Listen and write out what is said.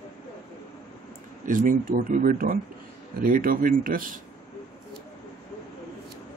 Is being total withdrawn, rate of interest.